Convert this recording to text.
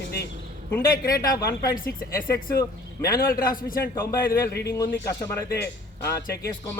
Hyundai Creta 1.6 SX manual transmission, 95,000 reading ఉంది. Customer అయితే check చేసుకోమని.